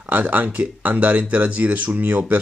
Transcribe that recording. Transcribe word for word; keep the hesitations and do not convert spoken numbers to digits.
anche andare a interagire sul mio personaggio.